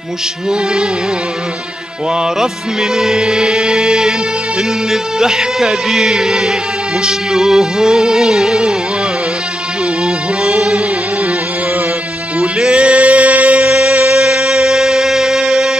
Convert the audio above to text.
مش هو، واعرف منين ان الضحكة دي مش له هو، له هو. وليه؟